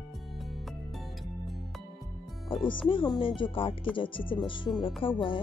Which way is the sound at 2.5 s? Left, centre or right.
Centre.